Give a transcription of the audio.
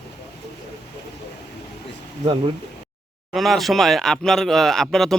ঘটনার সময় আপনারা তো।